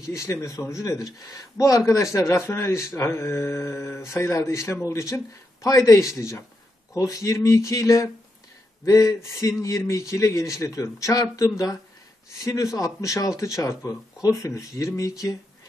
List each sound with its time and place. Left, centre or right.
0.0 s speech: left